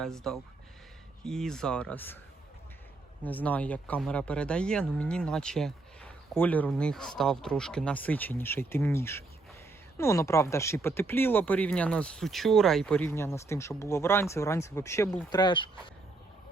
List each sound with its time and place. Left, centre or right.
0.0 s speech: centre
3.2 s speech: centre